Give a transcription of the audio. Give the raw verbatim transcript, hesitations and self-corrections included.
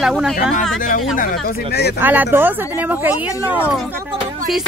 La una está. Antes de la una, a las doce y media. A las doce tenemos que irnos. Sí.